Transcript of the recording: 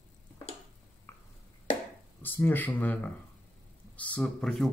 Смешанная с противоположной.